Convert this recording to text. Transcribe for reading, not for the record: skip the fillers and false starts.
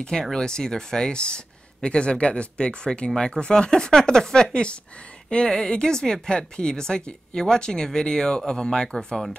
You can't really see their face because I've got this big freaking microphone in front of their face. It gives me a pet peeve. It's like you're watching a video of a microphone.